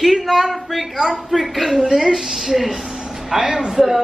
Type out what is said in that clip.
He's not a freak. I'm freakalicious. I am. So.